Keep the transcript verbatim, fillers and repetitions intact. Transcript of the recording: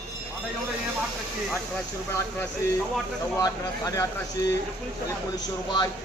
अठराशे रुपये, अठराशे, सव्वा अठरा, साडे अठराशे, एकोणीसशे रुपये.